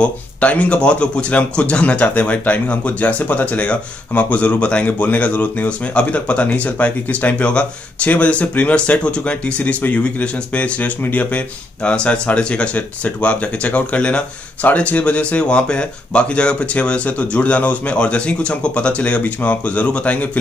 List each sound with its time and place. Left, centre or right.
0.0 s speech: left
11.9 s speech: centre